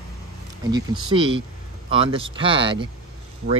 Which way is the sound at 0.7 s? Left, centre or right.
Centre.